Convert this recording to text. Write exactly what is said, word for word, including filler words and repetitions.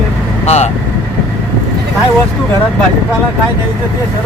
हा. काय वस्तू घरात भाजीपाला काय न्यायचं ते सर्व.